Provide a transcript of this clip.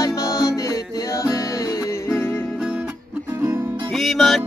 Mande te ave.